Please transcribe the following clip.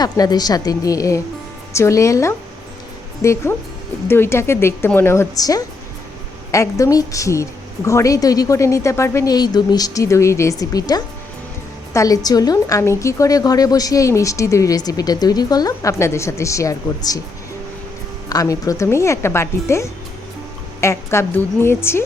আপনাদের সাথে নিয়ে চলে এলাম। দেখুন, দইটাকে দেখতে মনে হচ্ছে একদমই ক্ষীর। ঘরেই তৈরি করে নিতে পারবেন এই মিষ্টি দই রেসিপিটা। তাহলে চলুন, আমি কি করে ঘরে বসে এই মিষ্টি দই রেসিপিটা তৈরি করলাম আপনাদের সাথে শেয়ার করছি। আমি প্রথমেই একটা বাটিতে 1 কাপ দুধ নিয়েছি।